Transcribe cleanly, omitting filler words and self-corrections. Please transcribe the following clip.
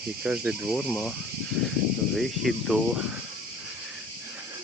І кожен двор мав вихід до.